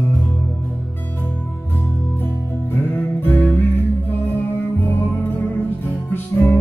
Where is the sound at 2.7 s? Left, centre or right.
Left.